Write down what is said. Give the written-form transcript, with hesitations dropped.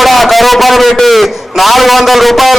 కూడా కరువు పని పెట్టి 400 రూపాయలు.